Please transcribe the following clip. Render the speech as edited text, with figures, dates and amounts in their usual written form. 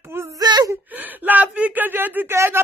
Épouser la fille que j'ai dit qu'elle n'a